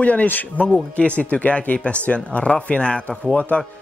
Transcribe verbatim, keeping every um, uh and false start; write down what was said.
Ugyanis maguk a készítők elképesztően rafináltak voltak.